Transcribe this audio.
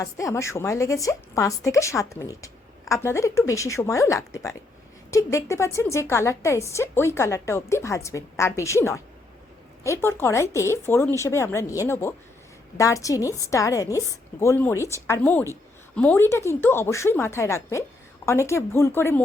ভাজতে আমার সময় লেগেছে 5 থেকে 7 মিনিট। আপনাদের একটু বেশি সময়ও লাগতে পারে। ঠিক দেখতে পাচ্ছেন যে কালারটা এসছে, ওই কালারটা অবধি ভাজবেন, তার বেশি নয়। এরপর কড়াইতে ফোড়ন হিসেবে আমরা নিয়ে নেব দারচিনি, স্টার অ্যানিস, গোলমরিচ আর মৌরি। মৌরিটা কিন্তু অবশ্যই মাথায় রাখবেন, অনেকে ভুল করে।